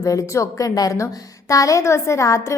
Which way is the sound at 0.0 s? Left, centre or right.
Left.